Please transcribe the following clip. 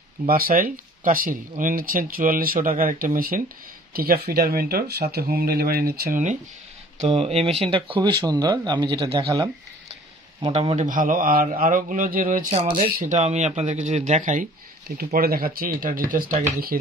বাসাইল কাশিল, উনি নিচ্ছেন 4400 টাকার একটা মেশিন, টিকা ফিডার মেন্টর, সাথে হোম ডেলিভারি নিচ্ছেন উনি। তো এই মেশিনটা খুবই সুন্দর, আমি যেটা দেখালাম মোটামুটি ভালো। আর আরোগুলো যে রয়েছে আমাদের, সেটা আমি আপনাদেরকে যদি দেখাই, একটু পরে দেখাচ্ছি, এটার ডিটেলসটা আগে দেখিয়ে।